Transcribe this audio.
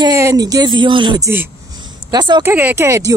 Ningĩ theology, gacoke geke.